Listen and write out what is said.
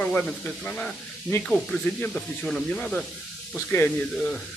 Парламентская страна, никаких президентов, ничего нам не надо. Пускай они.